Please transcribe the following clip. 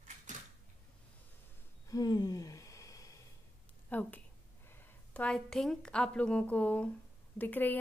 Okay, तो I think आप लोगों को दिख रही है।